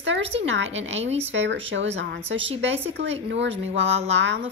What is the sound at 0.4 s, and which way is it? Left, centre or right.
A woman's voice, right.